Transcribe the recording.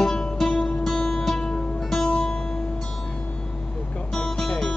We've got no chain.